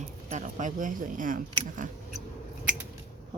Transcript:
ตัดออกไปเพื่อให้สวยงามนะคะ